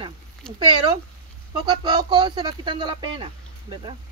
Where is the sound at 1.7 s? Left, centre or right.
Centre.